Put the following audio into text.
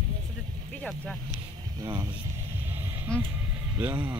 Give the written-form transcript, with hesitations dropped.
Sa teed videot või? Jaa. Jaa.